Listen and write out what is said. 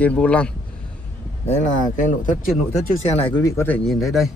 Trên vô lăng. Đấy là cái nội thất, trên nội thất chiếc xe này quý vị có thể nhìn thấy đây.